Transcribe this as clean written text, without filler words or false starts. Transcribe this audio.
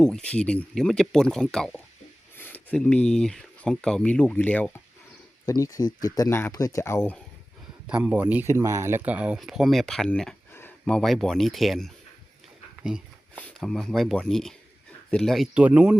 ลูกอีกทีหนึ่งเดี๋ยวมันจะปนของเก่า ซึ่งมีของเก่ามีลูกอยู่แล้ว ก็นี่คือเจตนาเพื่อจะเอา ทำบ่อนี้ขึ้นมา แล้วก็เอาพ่อแม่พันธุ์เนี่ย มาไว้บ่อนี้แทน นี่ เอามาไว้บ่อนี้ เสร็จแล้วไอ้ตัวนู้น